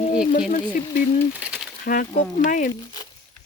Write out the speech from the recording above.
อีก มันสิบินหากกไม้